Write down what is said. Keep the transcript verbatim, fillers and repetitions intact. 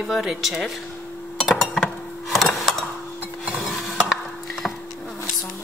Richer.